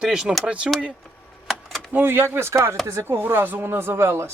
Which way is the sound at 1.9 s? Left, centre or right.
Right.